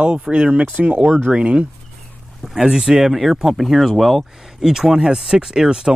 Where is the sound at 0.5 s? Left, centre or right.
Right.